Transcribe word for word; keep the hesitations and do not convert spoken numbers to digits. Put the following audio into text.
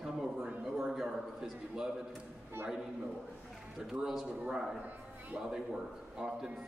Come over and mow our yard with his beloved riding mower. The girls would ride while they worked, often.